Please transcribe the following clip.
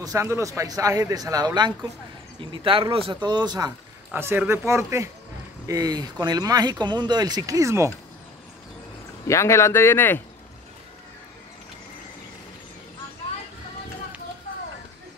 Gozando los paisajes de Saladoblanco, invitarlos a todos a hacer deporte con el mágico mundo del ciclismo. Y Ángel, ¿dónde viene?